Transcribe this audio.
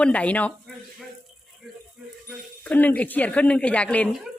คนใดเนาะ คนหนึ่งก็เครียด คนหนึ่งก็อยากเล่น